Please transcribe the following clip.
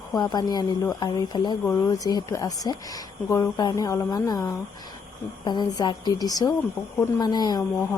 খোৱা পানী আনিলোঁ। আৰু ইফালে গৰু যিহেতু আছে, গৰুৰ কাৰণে অলপমান মানে জাক দি দিছোঁ। বহুত মানে ম'হৰ।